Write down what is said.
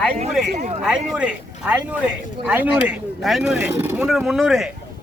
500 500 500 500 500 300 300.